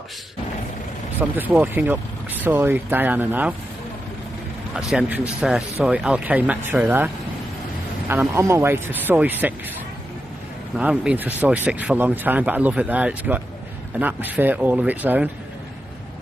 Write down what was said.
So I'm just walking up Soi Diana now. That's the entrance to Soi LK Metro there. And I'm on my way to Soi 6. Now, I haven't been to Soi 6 for a long time, but I love it there. It's got an atmosphere all of its own.